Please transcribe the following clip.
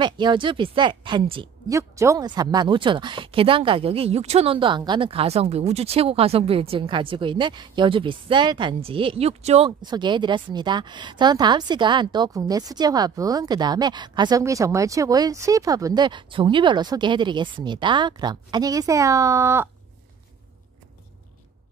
여주 빗살 단지 6종 35,000원. 계단 가격이 6,000원도 안 가는 가성비, 우주 최고 가성비를 지금 가지고 있는 여주 빗살 단지 6종 소개해드렸습니다. 저는 다음 시간 또 국내 수제 화분, 그 다음에 가성비 정말 최고인 수입 화분들 종류별로 소개해드리겠습니다. 그럼 안녕히 계세요.